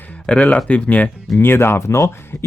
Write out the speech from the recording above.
relatywnie niedawno.